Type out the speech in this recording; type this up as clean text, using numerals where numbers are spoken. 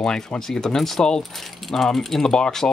Length once you get them installed. In the box